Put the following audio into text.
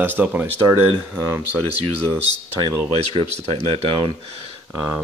Messed up when I started, so I just used those tiny little vice grips to tighten that down.